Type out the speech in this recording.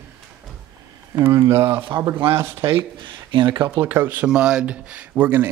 And fiberglass tape and a couple of coats of mud. We're going to